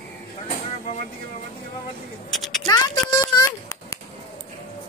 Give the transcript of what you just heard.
বাবার দিকে, বাবার দিকে, বাবার দিকে। না।